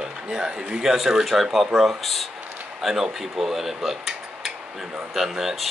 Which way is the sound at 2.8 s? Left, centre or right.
Centre.